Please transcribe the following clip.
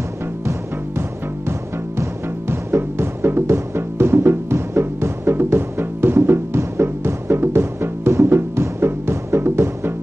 (no speech)